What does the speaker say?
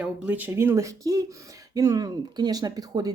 Обличчя. Він легкий, він, звісно, підходить.